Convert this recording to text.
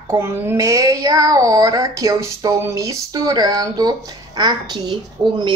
Com meia hora que eu estou misturando aqui o meu.